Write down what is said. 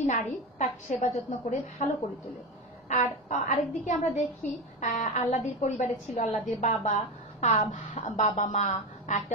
নারী তাকে সেবা যত্ন করে ভালো করে তোলে। আর আরেকদিকে আমরা দেখি আহ্লাদির পরিবারে ছিল আহ্লাদির বাবা মা, একটা।